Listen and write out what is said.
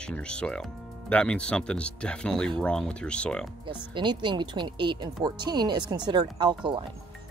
In your soil. That means something is definitely wrong with your soil. Yes, anything between 8 and 14 is considered alkaline.